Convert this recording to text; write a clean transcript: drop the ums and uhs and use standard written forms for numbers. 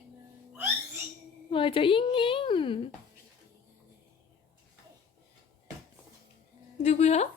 맞아, 잉잉. 누구야?